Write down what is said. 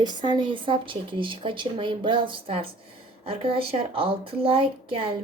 Efsane hesap çekilişi kaçırmayın Brawl Stars. Arkadaşlar 6 like gelmiş.